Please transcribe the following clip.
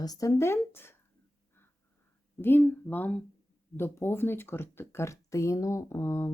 Асцендент, він вам доповнить картину.